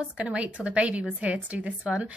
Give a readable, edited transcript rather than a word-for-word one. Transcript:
Was going to wait till the baby was here to do this one.